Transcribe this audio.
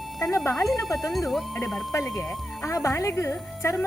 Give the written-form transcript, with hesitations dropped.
ತನ್ನ ಬಾಲಿನ ಪತೊಂದು ಅಡೆ ಬರ್ಪಲ್ಗೆ. ಆ ಬಾಲೆಗ್ ಚರ್ಮ.